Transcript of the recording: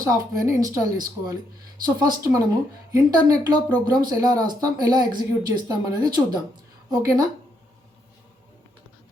సాఫ్ట్వేర్ని ఇన్స్టాల్ చేసుకోవాలి. So first మనము ఇంటర్నెట్లో ప్రోగ్రామ్స్ ఎలా రాస్తాం, ఎలా ఎగ్జిక్యూట్ చేస్తాం అనేది చూద్దాం. ఓకేనా?